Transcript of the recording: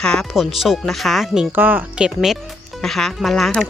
คะผลสุกนะคะ หนิงก็เก็บเม็ดนะคะ มาล้างทำ